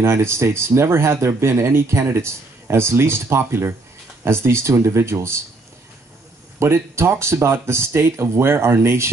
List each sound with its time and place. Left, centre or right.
0.0 s speech: right
6.6 s speech: right